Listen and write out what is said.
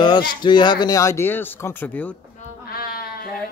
Girls, do you have any ideas? Contribute.